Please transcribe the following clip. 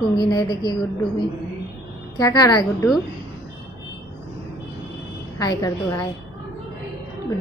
नहीं। देखिए गुड्डू भी क्या खा रहा है। गुड्डू हाय कर दो, हाय।